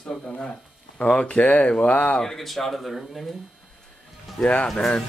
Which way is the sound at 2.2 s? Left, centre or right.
Centre.